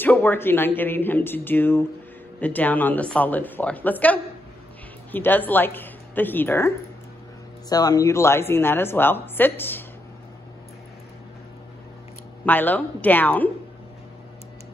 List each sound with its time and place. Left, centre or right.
0.0 s a woman's voice: centre
7.7 s a woman's voice: centre
12.4 s a woman's voice: centre